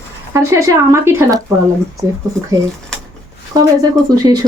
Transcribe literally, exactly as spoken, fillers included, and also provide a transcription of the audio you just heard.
আর শেষে আমাকেই ঠেলাত পড়া লাগছে কচু খেয়ে। কবে যে কচু শেষ।